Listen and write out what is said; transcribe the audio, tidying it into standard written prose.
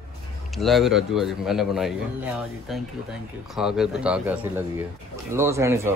ले भी राजू जी, मैंने बनाई है। ले आओ जी, thank you thank you. खा के बता कैसी लगी है। लो सैनी साहब।